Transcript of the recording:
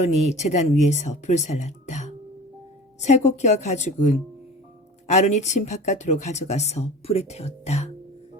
아론이 제단 위에서 불살랐다. 살코기와 가죽은 아론이 진 바깥으로 가져가서 불에 태웠다.